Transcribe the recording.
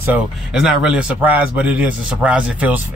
So it's not really a surprise, but it is a surprise. It feels